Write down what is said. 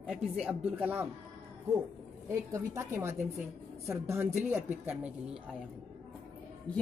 APJ Abdul Kalam को एक कविता के माध्यम से श्रद्धांजलि अर्पित करने के लिए आया हूँ।